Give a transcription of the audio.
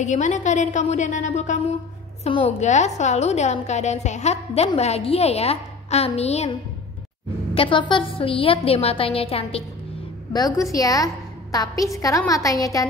Bagaimana keadaan kamu dan anabul kamu? Semoga selalu dalam keadaan sehat dan bahagia ya. Amin. Cat lovers, lihat deh matanya cantik. Bagus ya. Tapi sekarang matanya cantik.